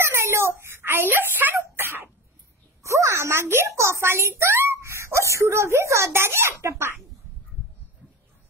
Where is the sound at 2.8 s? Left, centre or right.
Right.